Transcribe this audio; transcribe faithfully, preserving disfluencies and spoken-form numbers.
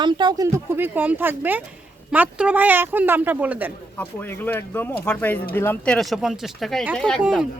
দামটাও কিন্তু খুবই কম থাকবে। মাত্র ভাই এখন দামটা বলে দেন। আপু, এগুলো একদম অফার প্রাইসে দিলাম তেরোশো পঞ্চাশ টাকা। এটা এত কম? একদম।